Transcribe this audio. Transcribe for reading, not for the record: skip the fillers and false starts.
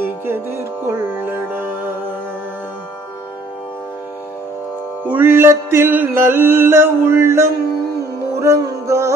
எதிர்கொள்ளடா. உள்ளத்தில் நல்ல உள்ளம் உறங்கா.